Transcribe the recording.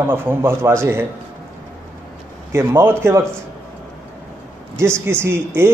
मफ़हूम बहुत वाज़ेह है कि मौत के वक्त जिस किसी एक।